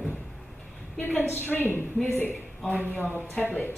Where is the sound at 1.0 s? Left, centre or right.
Left.